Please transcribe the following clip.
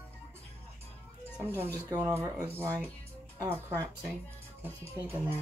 Sometimes just going over it with white. Oh crap, see? Got some pink in there.